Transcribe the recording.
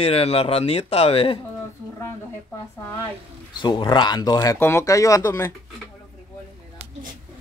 Miren la ranita, ve. Solo zurrando se pasa, ay. Zurrándose, como que yo ándome. Los frijoles me dan.